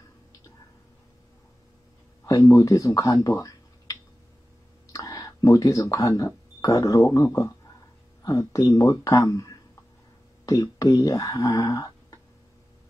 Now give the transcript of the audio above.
ហើយមួយទៀតសំខាន់បង មួយទៀតសំខាន់ កើតរោគនោះក៏ទី1កម្ម ទី2អាហារ។